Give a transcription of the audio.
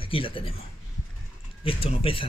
Aquí la tenemos. Esto no pesa.